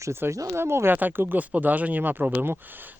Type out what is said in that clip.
Czy coś. No ale mówię, ja tak gospodarze nie ma problemu.